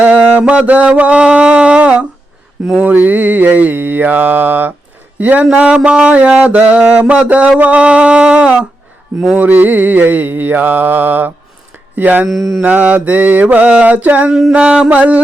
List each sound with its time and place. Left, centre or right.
0.0 s mantra: right
5.5 s music: centre
6.6 s mantra: right
12.3 s mantra: centre
12.6 s mantra: right
14.5 s mantra: centre